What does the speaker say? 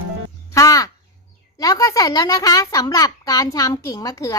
ค่ะ แล้วก็เสร็จแล้วนะคะสำหรับการชำกิ่งมะเขือ